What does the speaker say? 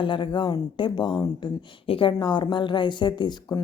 కలర్గా ఉంటే బాగుంటుంది. ఇక్కడ నార్మల్ రైసే తీసుకున్నాను.